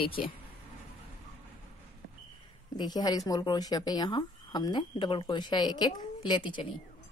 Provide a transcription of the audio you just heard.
देखिए हर small crochet पे यहाँ हमने डबल क्रोशिया एक एक लेती चली।